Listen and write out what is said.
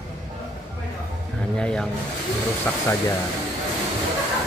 Hanya yang rusak saja.